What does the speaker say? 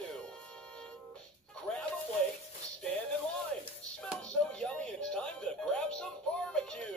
Grab a plate, stand in line. Smells so yummy, it's time to grab some barbecue.